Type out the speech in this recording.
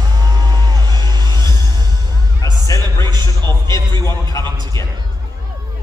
A celebration of everyone coming together.